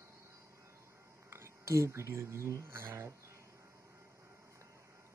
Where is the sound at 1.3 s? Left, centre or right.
Right.